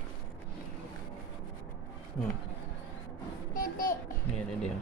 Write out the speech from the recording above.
Dede. Iya, Dede.